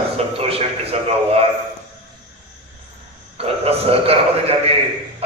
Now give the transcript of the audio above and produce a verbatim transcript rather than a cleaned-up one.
संतोष शेठ किसनराव वाघ, खरं तर सहकारामध्ये ज्यांनी.